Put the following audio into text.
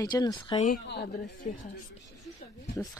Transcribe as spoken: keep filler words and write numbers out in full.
Иҷа нусхаи адреси ҳаст.